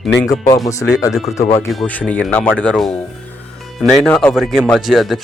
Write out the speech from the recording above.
ನಿಂಗಪ್ಪ ಮುಸಲಿ ಅಧಿಕೃತವಾಗಿ ಘೋಷಣೆಯನ್ನ ಮಾಡಿದರು. ನೈನಾ ಅವರಿಗೆ ಮಾಜಿ ಅಧ್ಯಕ್ಷ.